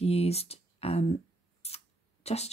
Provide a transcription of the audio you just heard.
Used just